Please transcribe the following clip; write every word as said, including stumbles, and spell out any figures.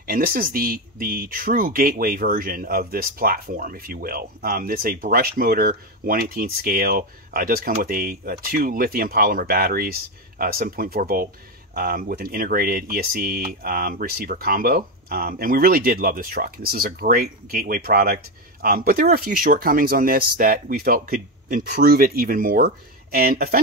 And this is the, the true gateway version of this platform, if you will. Um, it's a brushed motor, one eighteen scale. Uh, it does come with a, a two lithium polymer batteries, uh, seven point four volt, um, with an integrated E S C um, receiver combo. Um, and we really did love this truck. This is a great gateway product. Um, but there were a few shortcomings on this that we felt could improve it even more. And